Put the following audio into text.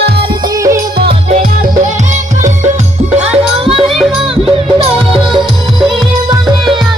জীবনে আসে কত ভালো আর মন্দ, জীবনে।